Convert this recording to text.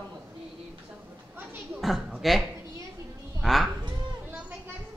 Okey? Ha?